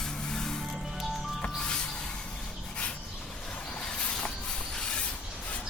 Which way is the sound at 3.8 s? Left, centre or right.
Centre.